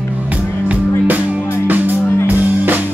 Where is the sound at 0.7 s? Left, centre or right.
Right.